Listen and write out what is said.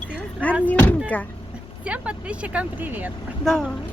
Гарнюнька. Всем подписчикам привет! Да.